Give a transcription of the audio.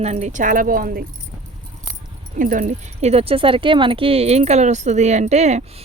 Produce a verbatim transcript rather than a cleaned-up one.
అండి, చాలా బాగుంది. ఇదండి, ఇది వచ్చేసరికి మనకి ఏం కలర్ వస్తుంది అంటే.